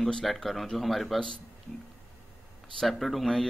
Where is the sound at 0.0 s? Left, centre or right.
Centre.